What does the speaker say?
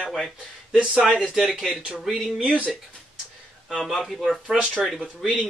That way. This site is dedicated to reading music. A lot of people are frustrated with reading